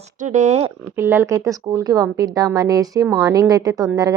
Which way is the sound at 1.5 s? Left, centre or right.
Right.